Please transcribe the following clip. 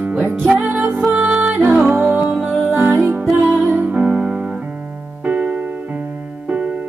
Where can I find a woman like that?